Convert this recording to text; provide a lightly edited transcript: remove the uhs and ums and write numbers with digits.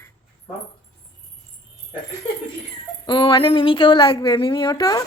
ও মানে মিমিকেও লাগবে। মিমি ওঠো।